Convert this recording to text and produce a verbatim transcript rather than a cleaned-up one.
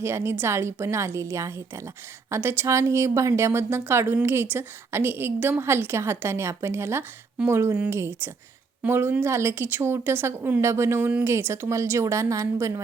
आणि जाळी पण आलेली आहे त्याला. आता छान हे भांड्यामधनं काढून घ्यायचं आणि एकदम हलक्या हाताने आपण ह्याला मळून घ्यायचं. मळून झालं की छोटासा उंडा बनवून घ्यायचा. तुम्हाला जेवढा नान बनवायचा.